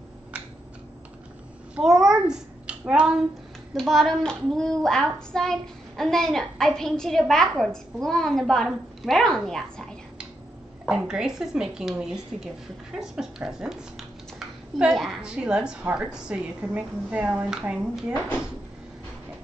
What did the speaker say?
Forwards, red on the bottom, blue outside, and then I painted it backwards, blue on the bottom, red on the outside. And Grace is making these to give for Christmas presents. But she loves hearts, so you could make Valentine gifts.